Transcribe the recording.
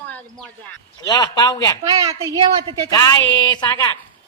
या पाहून घ्या. पाय आता हे होतं त्याच्या. काय आहे, सांगा.